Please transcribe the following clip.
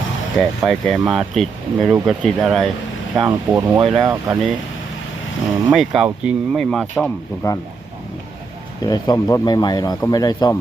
แกะไปแกะมาติดไม่รู้ก็ติดอะไร ช่างปวดหัวแล้วคันนี้ ไม่เก่าจริงไม่มาซ่อมทุกท่าน จะได้ซ่อมรถใหม่ๆหน่อยก็ไม่ได้ซ่อม